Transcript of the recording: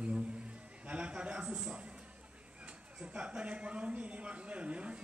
Dalam keadaan susah. Sekatan ekonomi ni maknanya.